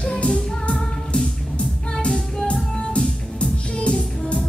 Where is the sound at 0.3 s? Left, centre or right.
Left.